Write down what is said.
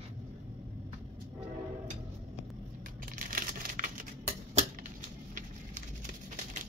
(no speech)